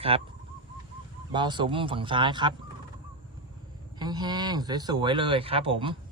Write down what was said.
ครับ เบ้าซุ้มฝั่งซ้ายครับ แห้งๆ สวยๆเลยครับผม